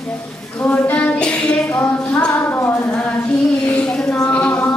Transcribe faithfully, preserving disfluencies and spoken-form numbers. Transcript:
খোঁটা দিয়ে কথা বলা ঠিক নয়।